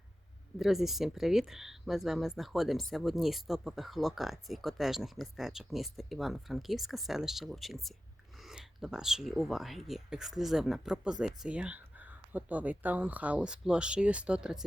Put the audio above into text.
Друзі, всім привіт! Ми з вами знаходимося в одній з топових локацій котежних містечок міста Івано-Франківська, селище Вовчинці. До вашої уваги є ексклюзивна пропозиція. Готовий таунхаус площею 130.